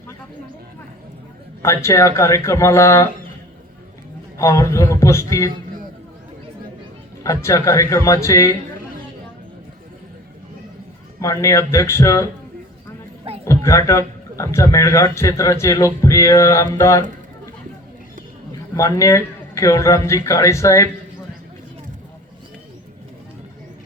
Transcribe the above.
आजच्या या कार्यक्रमाला आवर्जून उपस्थित आजच्या कार्यक्रमाचे माननीय अध्यक्ष, उद्घाटक, आमच्या मेळघाट क्षेत्राचे लोकप्रिय आमदार माननीय केवलरामजी काळेसाहेब.